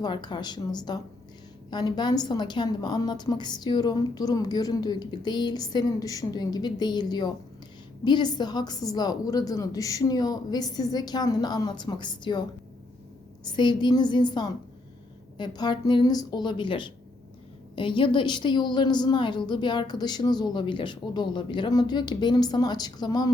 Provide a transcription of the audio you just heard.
Var karşınızda. Yani ben sana kendimi anlatmak istiyorum. Durum göründüğü gibi değil, senin düşündüğün gibi değil diyor. Birisi haksızlığa uğradığını düşünüyor ve size kendini anlatmak istiyor. Sevdiğiniz insan, partneriniz olabilir. Ya da işte yollarınızın ayrıldığı bir arkadaşınız olabilir. O da olabilir. Ama diyor ki benim sana açıklamam